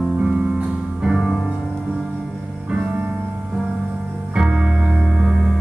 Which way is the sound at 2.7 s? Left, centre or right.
Right.